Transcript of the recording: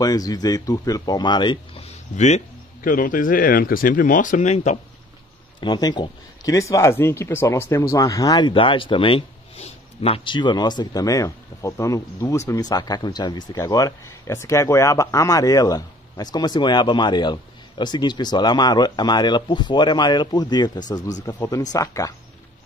Acompanha os vídeos aí, tour pelo pomar aí, vê que eu não tô exagerando, que eu sempre mostro, né? Então, não tem como. Aqui nesse vasinho aqui, pessoal, nós temos uma raridade também, nativa nossa aqui também, ó. Tá faltando duas pra me sacar que eu não tinha visto aqui agora. Essa aqui é a goiaba amarela. Mas como assim goiaba amarela? É o seguinte, pessoal, ela é amarela por fora e amarela por dentro. Essas duas aqui tá faltando em sacar.